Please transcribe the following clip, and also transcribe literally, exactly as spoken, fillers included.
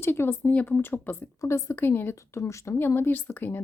Çiçek yuvasının yapımı çok basit. Burada sık iğne ile tutturmuştum. Yanına bir sık iğne.